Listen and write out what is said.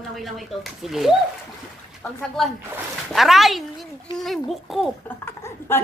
Langoy-langoy ito. Sige. Pangsagwan. Aray! Yung buhok ko.